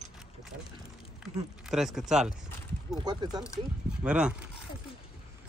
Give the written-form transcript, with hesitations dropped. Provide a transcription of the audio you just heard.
3 quetzales. Como 4 quetzales, sí. ¿Verdad?